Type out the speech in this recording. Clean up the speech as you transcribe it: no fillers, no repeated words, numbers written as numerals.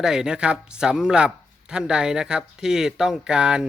ได้นะครับสำหรับท่านใดนะครับที่ต้องการ